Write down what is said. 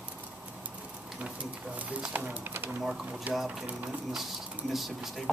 And I think Vic's done a remarkable job getting the Mississippi State.